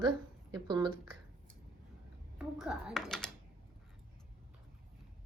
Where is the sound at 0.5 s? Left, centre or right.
Centre.